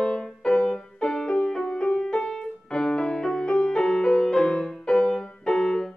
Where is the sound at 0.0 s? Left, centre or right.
Centre.